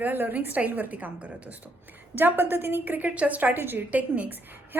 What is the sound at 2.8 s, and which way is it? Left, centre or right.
A woman's voice, right.